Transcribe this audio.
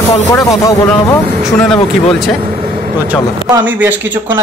Call করে কথাও বলে নেবো, শুনে নেবো কি বলছে। তো চলো, আমি বেশ কিছুক্ষণ।